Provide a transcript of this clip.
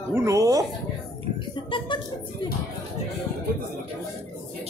Uno.